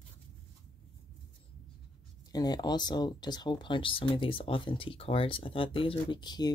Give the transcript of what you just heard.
And I also just hole punched some of these Authentique cards. I thought these would be cute.